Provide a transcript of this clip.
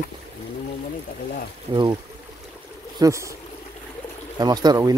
Ano mo man, takla. Oh. Sus. Ay, master, uwi.